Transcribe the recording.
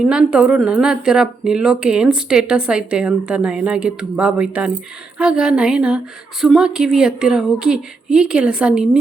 ನಿನ್ನಂಥವ್ರು ನನ್ನ ಹತ್ತಿರ ನಿಲ್ಲೋಕೆ ಏನು ಸ್ಟೇಟಸ್ ಐತೆ ಅಂತ ನಯನಾಗೆ ತುಂಬ ಬೈತಾನೆ. ಆಗ ನಯನ ಸುಮಾ ಕಿವಿ ಹತ್ತಿರ ಹೋಗಿ, ಈ ಕೆಲಸ ನಿನ್ನ.